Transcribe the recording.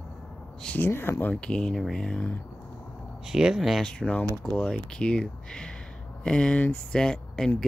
She's not monkeying around. She has an astronomical IQ. And set and go.